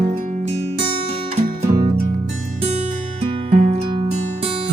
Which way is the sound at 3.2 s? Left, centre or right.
Right.